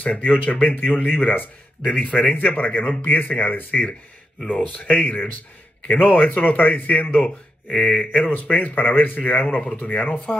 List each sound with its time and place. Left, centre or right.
0.0 s speech: left
1.9 s speech: left
2.2 s speech: left
7.2 s speech: left